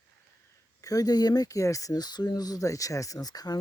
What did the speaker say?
Köyde yemek yersiniz, suyunuzu da içersiniz.